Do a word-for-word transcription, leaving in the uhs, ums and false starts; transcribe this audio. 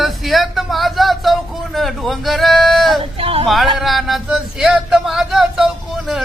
शेत माझा चौकून डोंगर, माळ रानाचं शेत माझं चौकून.